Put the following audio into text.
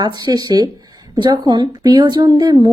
শেষে যখন প্রিয়জনদের।